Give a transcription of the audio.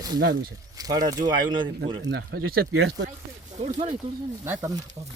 નાનું છે. ફળ હજુ આવ્યું નથી પૂરું. ના, હજુ છે પીળાશ પર. તોડશો નહીં, તોડશો નહીં. ના, તમને.